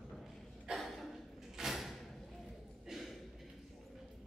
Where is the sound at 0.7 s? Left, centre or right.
Centre.